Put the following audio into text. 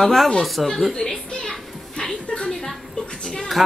をそぐ。皮。